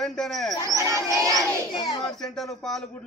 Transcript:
వెంటనే అంగన్వాడీ సెంటర్లు పాలు గుడ్లు.